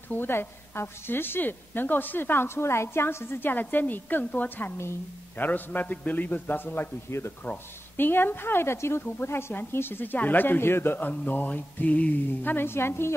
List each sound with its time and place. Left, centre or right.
0.1 s a woman's voice: left